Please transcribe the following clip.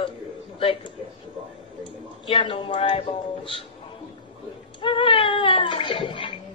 Like, you have no more eyeballs.